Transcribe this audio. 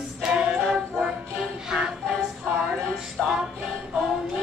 Instead of working half as hard and stopping only.